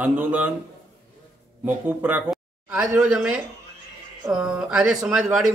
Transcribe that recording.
આંદોલન મોકૂફ રાખો. આજ રોજ અમે આર્ય સમાજવાડી.